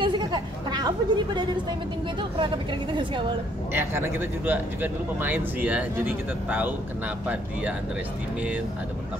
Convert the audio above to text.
Sih, Kakak, kenapa jadi pada underestimating gue itu pernah kepikiran gitu gak sih awalnya? Ya karena kita juga dulu pemain sih ya, jadi kita tahu kenapa dia underestimate, ada pertama.